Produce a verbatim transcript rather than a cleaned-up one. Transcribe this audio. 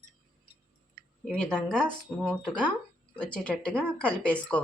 ఈ విధంగా స్మూత్గా వచ్చేటట్టుగా కలిపేసుకోవాలి.